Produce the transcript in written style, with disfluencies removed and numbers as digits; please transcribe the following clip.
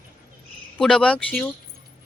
पुढं बघ शिव.